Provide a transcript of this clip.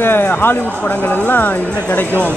Hollywood படங்கள் எல்லாம் இதில் கிடைக்கும்.